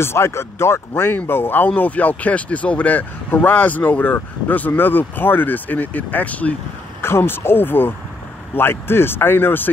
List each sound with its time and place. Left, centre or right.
0.0 s speech: left
7.0 s speech: left